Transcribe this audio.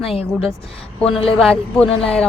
नाही आहे कुठंच. पुणं लय भारी, पुणं नाही.